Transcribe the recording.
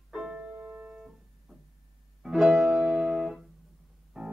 (no speech)